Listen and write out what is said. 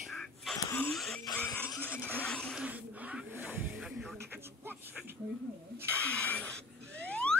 I Pojechała.